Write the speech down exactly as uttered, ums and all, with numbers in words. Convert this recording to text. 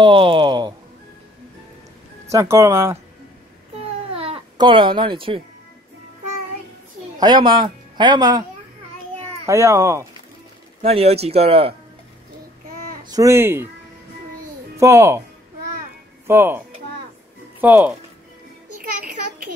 哦，这样够了吗？够了。够了，那你去。还要吗？还要吗？还要。还要哦。那你有几个了？几个？ Three, four, four, four. 一个。